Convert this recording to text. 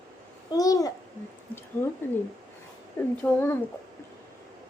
ನೀನು. ಜಾಣ ನೀನು, ಜಾಣ ಮಗು.